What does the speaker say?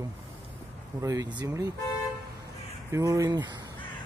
Уровень земли и уровень.